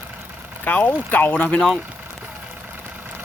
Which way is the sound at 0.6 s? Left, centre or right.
Left.